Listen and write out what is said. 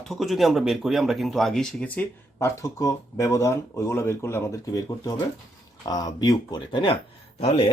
পার্থক্য যদি আমরা বের করি, আমরা কিন্তু আগেই শিখেছি পার্থক্য, ব্যবধান, ওইগুলো বের করলে আমাদেরকে বের করতে হবে বিয়োগ করে, তাই না? তাহলে।